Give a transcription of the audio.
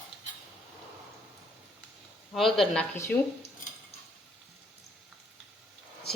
હળદર નાખીશું.